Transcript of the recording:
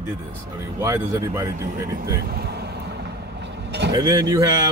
Did this? I mean, why does anybody do anything? And then you have